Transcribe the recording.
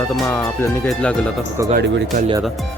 आता मग आपल्याला निघायचं लागेल आता, का गाडी बिडी काढली आता.